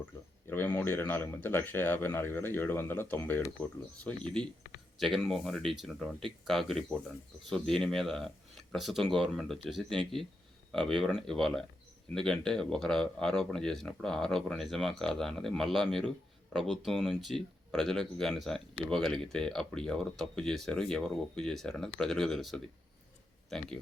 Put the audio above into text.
కోట్లు. 23-24 మధ్య 1,54,797 కోట్లు. సో ఇది జగన్మోహన్ రెడ్డి ఇచ్చినటువంటి కాగ్ రిపోర్ట్ అంటారు. సో దీని మీద ప్రస్తుతం గవర్నమెంట్ వచ్చేసి దీనికి వివరణ ఇవ్వాలి. ఎందుకంటే ఒకరు ఆరోపణ చేసినప్పుడు ఆరోపణ నిజమా కాదా అన్నది మళ్ళా మీరు ప్రభుత్వం నుంచి ప్రజలకు కానీ ఇవ్వగలిగితే అప్పుడు ఎవరు తప్పు చేశారు, ఎవరు ఒప్పు చేశారు అనేది ప్రజలకు తెలుస్తుంది. Thank you.